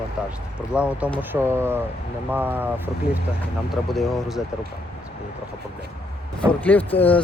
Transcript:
Вантажити. Проблема в тому, що нема форкліфта, і нам треба буде його грузити руками. Це буде трохи проблема. Форкліфт.